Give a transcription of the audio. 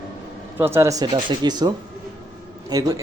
প্রচারের সেট আছে কিছু।